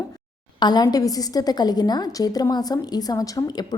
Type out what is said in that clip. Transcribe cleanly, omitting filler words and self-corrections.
అలాంటి విశిష్టత కలిగిన చైత్రమాసం ఈ సంవత్సరం ఎప్పుడు